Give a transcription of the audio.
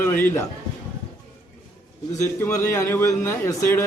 വഴിയില്ല. ഇത് ശരിക്കും പറഞ്ഞാൽ അനൂപ് എന്ന SIയുടെ.